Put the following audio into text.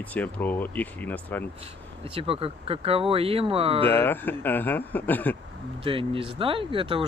Про их иностранцев. Типа, каково им? Да, ага. Да не знаю, это уже.